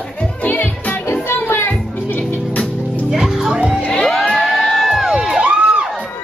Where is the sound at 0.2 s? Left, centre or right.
Left.